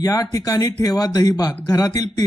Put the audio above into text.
या ठिकाणी ठेवा दहीभात. घरातील.